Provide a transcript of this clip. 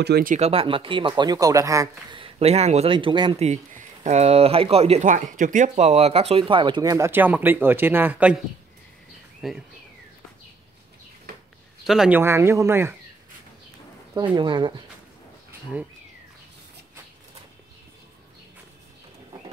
Chú anh chị các bạn mà khi mà có nhu cầu đặt hàng, lấy hàng của gia đình chúng em thì hãy gọi điện thoại trực tiếp vào các số điện thoại mà chúng em đã treo mặc định ở trên kênh. Đấy. Rất là nhiều hàng nhé hôm nay à. Rất là nhiều hàng ạ. Đấy.